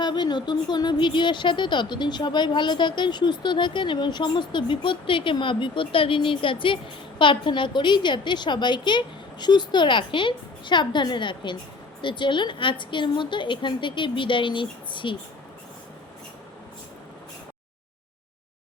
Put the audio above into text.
হবে নতুন কোনো ভিডিওর সাথে। ততদিন সবাই ভালো থাকেন, সুস্থ থাকেন এবং সমস্ত বিপদ থেকে মা বিপত্তারিণীর কাছে প্রার্থনা করি যাতে সবাইকে সুস্থ রাখেন, সাবধানে রাখেন। তো চলুন আজকের মতো এখান থেকে বিদায় নিচ্ছি।